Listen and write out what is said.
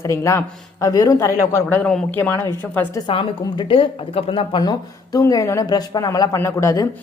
சரிங்களா? வெறும் தரையில் உட்காரக்கூடாது, ரொம்ப முக்கியமான விஷயம். ஃபஸ்ட்டு சாமி கும்பிட்டுட்டு அதுக்கப்புறம் தான் பண்ணும். தூங்க எழுந்தோடனே ப்ரஷ் பண்ணாமலாம் பண்ணக்கூடாது.